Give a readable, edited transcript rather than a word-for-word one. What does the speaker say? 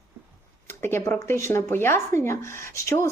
Таке практичне пояснення, що